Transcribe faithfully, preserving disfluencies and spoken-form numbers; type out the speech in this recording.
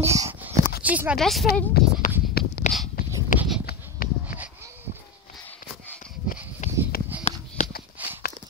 She's my best friend.